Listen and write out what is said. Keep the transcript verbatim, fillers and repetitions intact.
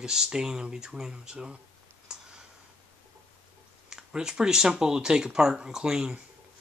A stain in between them, so. But it's pretty simple to take apart and clean.